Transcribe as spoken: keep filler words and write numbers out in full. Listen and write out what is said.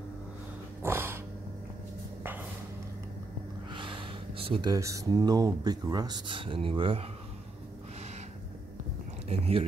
So there's no big rust anywhere. And here